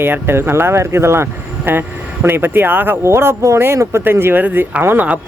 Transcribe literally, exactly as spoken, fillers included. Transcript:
Airtel. நல்லாவே இருக்குது இதெல்லாம். உன்னை பற்றி ஆக ஓட போனே முப்பத்தஞ்சு வருது. அவனும்.